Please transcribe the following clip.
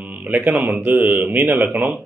லக்கணம் வந்து மீன லக்கணம்.